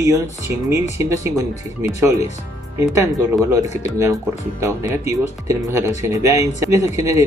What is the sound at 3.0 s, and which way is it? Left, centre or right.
Speech, centre.